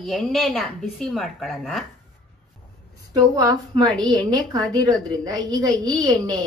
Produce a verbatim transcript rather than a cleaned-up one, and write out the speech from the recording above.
ಎಣ್ಣೆನ ಬಿಸಿ ಮಾಡ್ಕೊಳ್ಳೋಣ. Stove off ಮಾಡಿ ಎಣ್ಣೆ ಕಾದಿರೋದ್ರಿಂದ ಈಗ ಈ ಎಣ್ಣೆ.